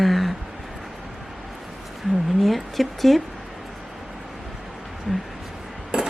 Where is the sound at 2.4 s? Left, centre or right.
Centre.